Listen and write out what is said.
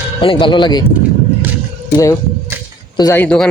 অনেক ভালো লাগে। যাই হোক, তো যাই দোকান।